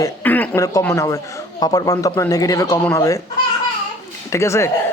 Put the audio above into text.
মানে কমন হবে, অপর প্রান্ত আপনার নেগেটিভে কমন হবে, ঠিক আছে।